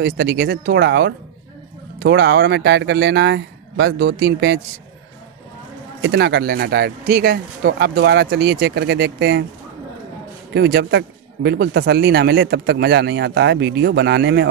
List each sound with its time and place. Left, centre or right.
0.0 s speech: right
6.0 s speech: right
10.5 s speech: right